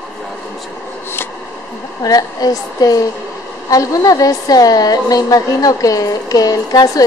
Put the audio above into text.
La comisión. Ahora, alguna vez me imagino que el caso